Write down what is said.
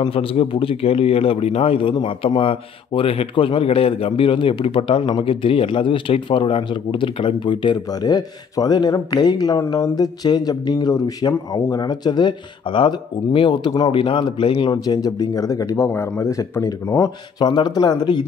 கான்ஃபரன்ஸுக்கு பிடிச்சி கேள்வி கேளு அப்படின்னா இது வந்து மற்ற ஒரு ஹெட் கோச் மாதிரி கிடையாது. கம்பீர் வந்து எப்படிப்பட்டாலும் நமக்கே தெரியும், எல்லாத்துக்கும் straight forward answer கொடுத்துட்டு கிளம்பி போயிட்டே இருப்பார். ஸோ அதே நேரம் பிளேயிங் லெவனில் வந்து சேஞ்ச் அப்படிங்கிற ஒரு விஷயம் அவங்க நினச்சது, அதாவது உண்மையை ஒத்துக்கணும் அப்படின்னா அந்த playing eleven change அப்படிங்கிறது கண்டிப்பாக அவங்க வேறு மாதிரி செட் பண்ணியிருக்கணும். ஸோ அந்த இடத்துல வந்துட்டு.